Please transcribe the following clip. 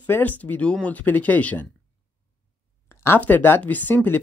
First we do multiplication. After that we simply